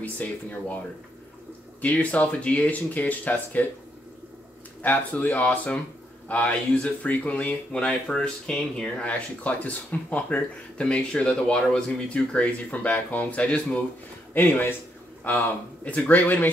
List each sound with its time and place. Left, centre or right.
0.0 s speech: left
1.8 s speech: left
4.8 s speech: left; by 8.9 s centre
9.0 s speech: left
14.3 s speech: left